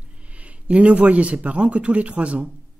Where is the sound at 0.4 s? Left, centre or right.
Right.